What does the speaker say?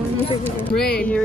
Red.